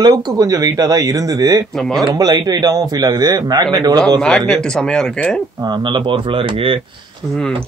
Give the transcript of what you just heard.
அளவுக்கு கொஞ்சம் வெயிட்டா தான் இருந்தது. இது ரொம்ப லைட் வெயிட்டாவும் ஃபீல் ஆகுது. மேக்னெட் எவ்வளவு பவர்ஃபுல்லா இருக்கு. மேக்னெட் செமையா இருக்கு. நல்லா பவர்ஃபுல்லா இருக்கு.